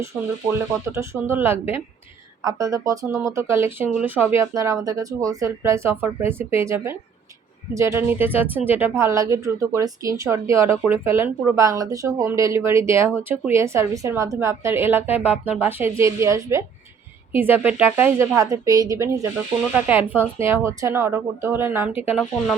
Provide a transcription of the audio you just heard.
সুন্দর পরলে কতটা সুন্দর লাগবে। আপনাদের পছন্দ মতো কালেকশনগুলো সবই আপনারা আমাদের কাছে wholesale price, offer প্রাইসে পেয়ে যাবেন। যেটা নিতে চাচ্ছেন, যেটা ভাল লাগে, দ্রুত করে স্ক্রিনশট দিয়ে অর্ডার করে ফেলেন। পুরো বাংলাদেশে হোম ডেলিভারি দেওয়া হচ্ছে। কুরিয়ার সার্ভিসের মাধ্যমে আপনার এলাকায় বা আপনার বাসায় যেয়ে দিয়ে আসবে। হিজাবের টাকা হিজাব হাতে পেয়ে দিবেন। হিজাবের কোনো টাকা অ্যাডভান্স নেওয়া হচ্ছে না। অর্ডার করতে হলে নাম, ঠিকানা, ফোন নাম্বার।